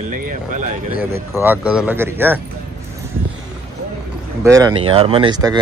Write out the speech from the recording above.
ये देखो आग तो लग रही है, बेरा नहीं यार मैंने इस तक।